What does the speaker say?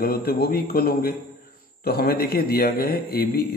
होते हैं वो भी इक्वल होंगे। तो हमें देखिए दिया गया है AB।